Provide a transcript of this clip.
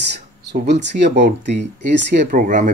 So we'll see about the ACI programmability.